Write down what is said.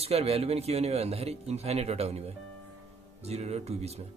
Square value पनि के हुने भयो भन्दाखेरि इन्फाइनाइटवटा हुने भयो 0 र 2 बिचमा।